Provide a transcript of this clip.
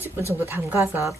30분 정도 담가서.